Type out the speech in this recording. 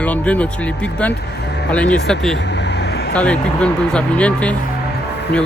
Londynu, czyli Big Ben, ale niestety cały Big Ben był zawinięty. Nie.